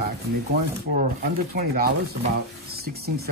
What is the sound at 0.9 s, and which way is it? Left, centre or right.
Speech, right.